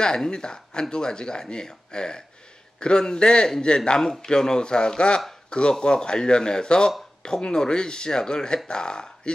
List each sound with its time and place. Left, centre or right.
0.3 s speech: left